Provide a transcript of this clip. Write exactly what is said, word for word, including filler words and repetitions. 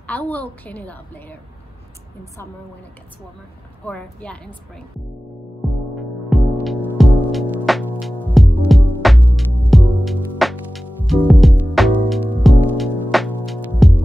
I will clean it up later in summer when it gets warmer, or yeah, in spring.